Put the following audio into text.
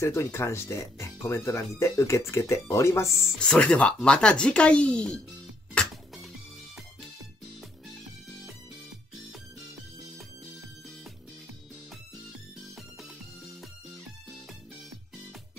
セル等に関してコメント欄にて受け付けております。それではまた次回。